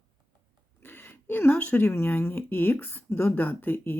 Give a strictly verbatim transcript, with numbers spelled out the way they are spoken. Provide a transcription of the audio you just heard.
І наше рівняння х додати.